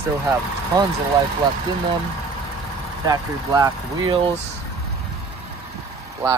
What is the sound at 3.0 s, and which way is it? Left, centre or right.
Speech, centre.